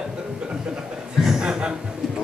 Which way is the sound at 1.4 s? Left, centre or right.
Right.